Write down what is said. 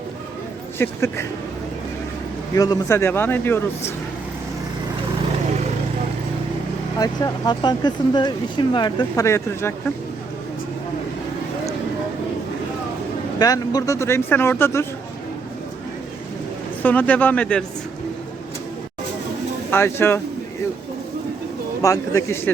Çıktık. Yolumuza devam ediyoruz. Ayça, Halk Bankası'nda işim vardı. Para yatıracaktım. Ben burada durayım, sen orada dur. Sonra devam ederiz. Ayça bankadaki işleri.